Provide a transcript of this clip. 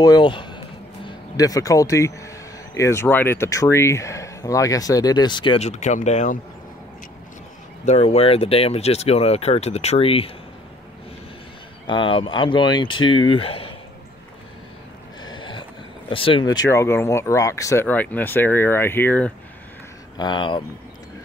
Soil difficulty is right at the tree. Like I said, it is scheduled to come down. They're aware of the damage that's going to occur to the tree. I'm going to assume that you're all going to want rock set right in this area right here.